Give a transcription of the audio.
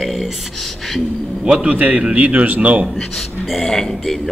What do their leaders know? Then they